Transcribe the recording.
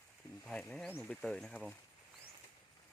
กินไผ่แล้วหนูใบเตยนะครับผม